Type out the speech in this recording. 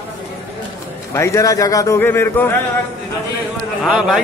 भाई जरा जगह दोगे मेरे को? हाँ भाई।